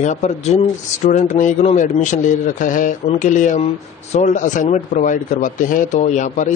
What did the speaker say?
यहाँ पर जिन स्टूडेंट ने इग्नू में एडमिशन ले रखा है उनके लिए हम sold assignment provide करवाते हैं। तो यहाँ पर।